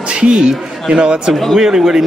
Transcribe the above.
tea. You know, that's a really, really